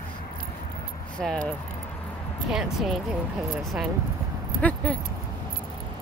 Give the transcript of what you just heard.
So, can't see anything because of the sun.